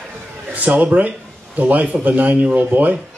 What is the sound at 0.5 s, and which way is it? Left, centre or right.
Speech, right.